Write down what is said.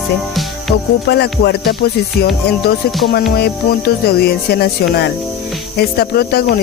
Ocupa la cuarta posición en 12,9 puntos de audiencia nacional. Está protagonizada.